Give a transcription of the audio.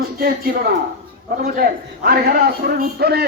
Stage ছিল না, কথা বলছেন। আর হেরা শরীর উত্তরে।